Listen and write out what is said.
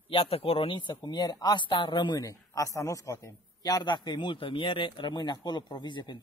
Iată coroniță cu miere, asta rămâne, asta nu o scoatem. Chiar dacă e multă miere, rămâne acolo provizie pentru